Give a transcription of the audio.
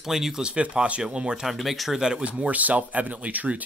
Explain Euclid's fifth postulate one more time to make sure that it was more self-evidently true to